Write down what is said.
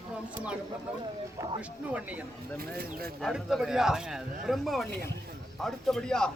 அம்சமாக பிறந்தவன் விஷ்ணு வன்னியன். அடுத்தபடியா பிரம்ம வன்னியன். அடுத்தபடியா.